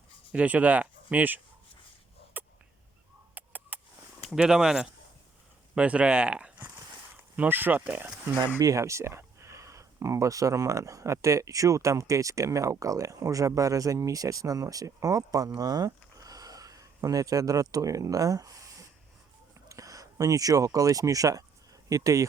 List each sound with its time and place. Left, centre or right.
0.3 s speech: centre
2.3 s a sound: right
4.3 s speech: centre
7.3 s speech: right
8.5 s speech: right